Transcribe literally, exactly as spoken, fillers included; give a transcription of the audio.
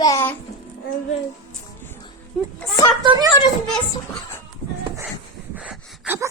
Evet. Saklanıyoruz biz. Kapat.